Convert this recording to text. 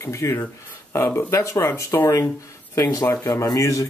Computer. But that's where I'm storing things like my music.